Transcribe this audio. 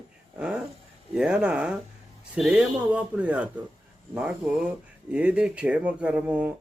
ఏన శ్రేయమవాప్నుయాత్, నాకు ఏది క్షేమకరమో.